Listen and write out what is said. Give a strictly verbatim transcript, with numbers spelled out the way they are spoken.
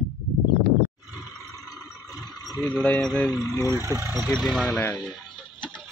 ये थोड़ा यहाँ पे उल्टे फूके दिमाग लगा दिया।